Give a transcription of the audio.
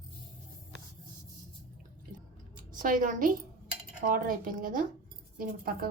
So ఇదండి powder అయిపోయింది కదా, దీన్ని పక్కకు.